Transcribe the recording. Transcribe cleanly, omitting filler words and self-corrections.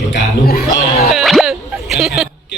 การลูก นะครับ